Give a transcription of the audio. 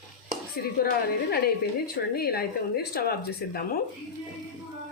సిరికూర అనేది రెడీ అయిపోయింది. చూడండి, ఇలా అయితే ఉంది. స్టవ్ ఆఫ్ చేసేద్దాము.